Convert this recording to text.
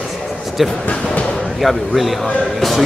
It's different. You gotta be really hungry, you know?